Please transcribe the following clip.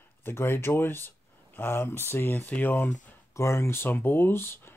The Greyjoys, seeing Theon growing some balls.